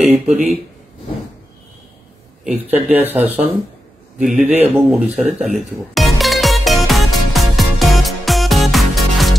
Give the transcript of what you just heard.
ଏହିପରି ଏକଚାଟିଆ ଶାସନ ଦିଲ୍ଲୀରେ ଏବଂ ଓଡ଼ିଶାରେ ଚାଲିଥିବ।